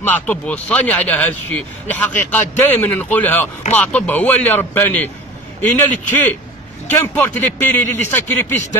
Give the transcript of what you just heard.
معطوب وصاني على هذا الشيء. الحقيقة دائما نقولها، معطوب هو اللي رباني. إنا لكي qu'importe les périls, les sacrifices.